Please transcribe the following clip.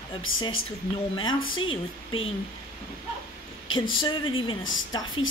Obsessed with normalcy, with being conservative in a stuffy